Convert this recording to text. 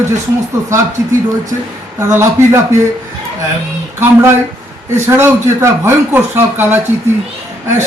যে সমস্ত সাপ চিতি রয়েছে তারা লাফিয়ে লাফিয়ে কামড়ায়। এছাড়াও যেটা ভয়ঙ্কর সাপ কালাচিতি,